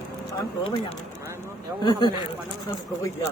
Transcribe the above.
Saan ko ba yan? Kuya.